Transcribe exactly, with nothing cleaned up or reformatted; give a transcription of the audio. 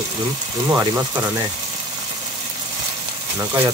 運、運もありますからね。何回や